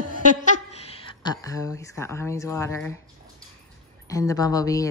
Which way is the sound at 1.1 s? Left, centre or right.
Centre.